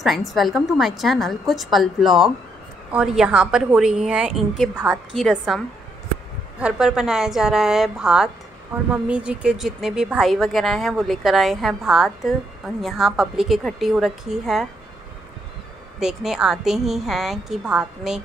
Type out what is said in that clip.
Friends, welcome to my channel कुछ पल vlog. और यहाँ पर हो रही है इनके भात की रस्म। घर पर बनाया जा रहा है भात और मम्मी जी के जितने भी भाई वगैरह हैं वो लेकर आए हैं भात। और यहाँ पब्लिक इकट्ठी हो रखी है, देखने आते ही हैं कि भात में।